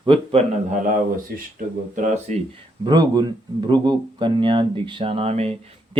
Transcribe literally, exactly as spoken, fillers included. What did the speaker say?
उत्पन्न झाला वसिष्ठ गोत्रासी भृगुन भृगुकन्या दीक्षा नामे.